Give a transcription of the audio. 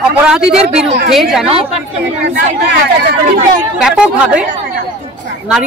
অপরাধীদের বিরুদ্ধে যেন ব্যাপকভাবে নারী।